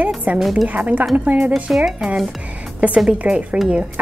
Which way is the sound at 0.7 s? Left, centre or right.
Right.